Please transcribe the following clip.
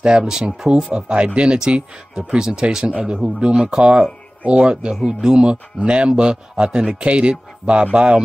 Establishing proof of identity, the presentation of the Huduma card or the Huduma Namba authenticated by